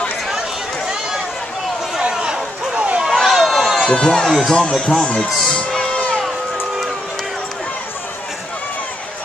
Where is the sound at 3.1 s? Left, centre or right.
Centre; by 6.2 s left.